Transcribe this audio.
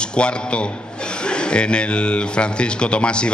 Cuarto en el Francisco Tomás.